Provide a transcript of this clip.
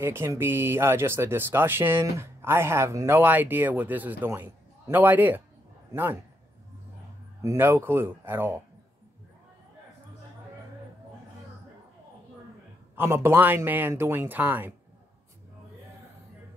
It can be just a discussion. I have no idea what this is doing. No idea. None. No clue at all. I'm a blind man doing time.